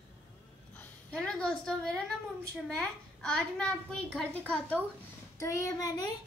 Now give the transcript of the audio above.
Hello दोस्तों, मेरा नाम ओम शर्मा है। आज मैं आपको एक घर दिखाता हूँ। तो ये मैंने